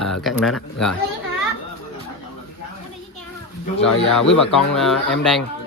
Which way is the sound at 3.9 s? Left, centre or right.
Left.